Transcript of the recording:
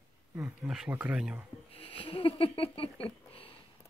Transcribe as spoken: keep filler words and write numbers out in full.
Нашла крайнего.